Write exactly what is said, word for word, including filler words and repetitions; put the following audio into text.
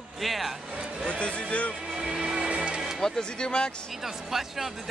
Yeah. What does he do? What does he do, Max? He does question of the